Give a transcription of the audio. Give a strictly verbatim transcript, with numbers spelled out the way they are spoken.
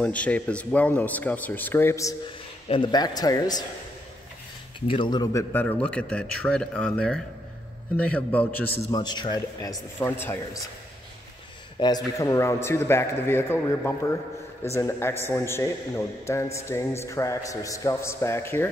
Shape as well, no scuffs or scrapes. And the back tires, you can get a little bit better look at that tread on there, and they have about just as much tread as the front tires. As we come around to the back of the vehicle, rear bumper is in excellent shape. No dents, dings, cracks, or scuffs back here.